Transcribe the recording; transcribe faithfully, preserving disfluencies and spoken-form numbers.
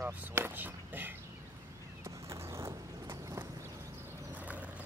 Off switch.